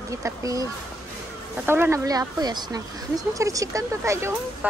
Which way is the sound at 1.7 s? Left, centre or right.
Centre.